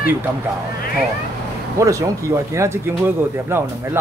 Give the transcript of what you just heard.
你有感觉哦？吼，我就想讲奇怪，今仔这间火锅店哪有两个？